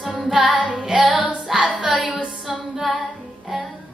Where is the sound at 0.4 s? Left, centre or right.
Right.